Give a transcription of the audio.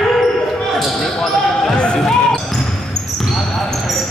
Does Nate want like zooming in?